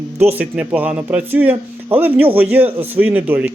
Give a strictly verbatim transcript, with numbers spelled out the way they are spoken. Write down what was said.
Досить непогано працює, але в нього є свої недоліки.